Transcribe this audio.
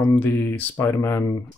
From the Spider-Man.